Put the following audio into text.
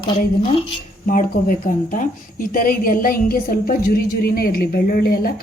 ಥರ ಇದನ್ನು ಮಾಡ್ಕೋಬೇಕಂತ. ಈ ಥರ ಇದೆಲ್ಲ ಹಿಂಗೆ ಸ್ವಲ್ಪ ಜುರಿ ಜುರಿನೇ ಇರಲಿ, ಬೆಳ್ಳುಳ್ಳಿ ಎಲ್ಲ.